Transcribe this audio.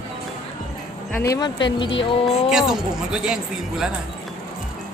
อันนี้มันเป็นวิดีโอ แค่ทรงผมมันก็แย่งซีนกูแล้วนะ